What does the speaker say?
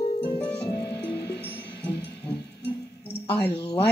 I like.